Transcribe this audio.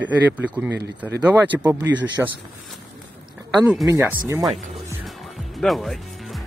Реплику милитари. Давайте поближе сейчас. А ну, меня снимай, короче. Давай.